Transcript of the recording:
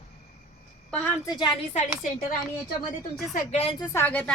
पहा आमचं जान्हवी साडी सेंटर आणि याच्यामध्ये तुमच्या सगळ्यांचं स्वागत.